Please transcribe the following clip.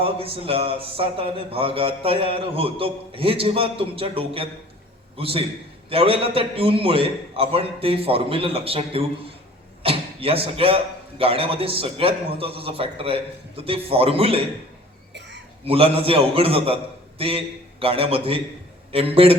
विसला सातान भागा तयार होतो, हे जेव्हा तुमच्या डोक्यात घुसेल त्यावेळेला त्या ट्यूनमुळे आपण ते फॉर्म्युला लक्षात ठेवू. या सगळ्या गाण्यामध्ये सगळ्यात महत्त्वाचा जो फॅक्टर आहे तर ते फॉर्म्युले मुलांना जे अवघड जातात ते गाण्यामध्ये एम्बेड.